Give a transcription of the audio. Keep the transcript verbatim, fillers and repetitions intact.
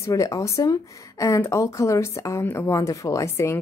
It's really awesome, and all colors are wonderful, I think.